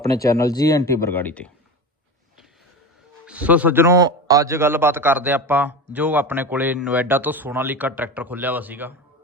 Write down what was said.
اپنے channel GNT Bargari تے۔ سو سجنو، اج گل بات کردے آپاں جو اپنے کولے نوئیڈا توں سونالیکا ٹریکٹر کھلیا وا سیگا۔